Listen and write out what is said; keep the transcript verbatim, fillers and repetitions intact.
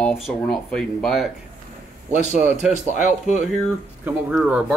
Off so we're not feeding back. Let's uh, test the output here. Come over here to our